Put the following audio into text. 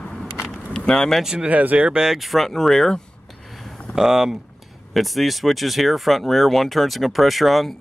Now I mentioned it has airbags front and rear. It's these switches here, front and rear. One turns the compressor on,